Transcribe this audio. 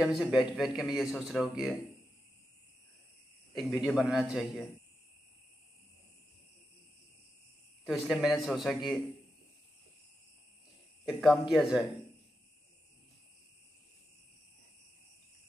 Time से बैठ बैठ के मैं ये सोच रहा हूँ कि एक वीडियो बनाना चाहिए, तो इसलिए मैंने सोचा कि एक काम किया जाए।